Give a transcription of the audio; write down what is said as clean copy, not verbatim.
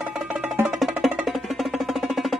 (no speech)